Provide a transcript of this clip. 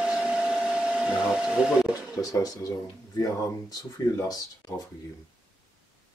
Er hat Overload, das heißt also, wir haben zu viel Last draufgegeben.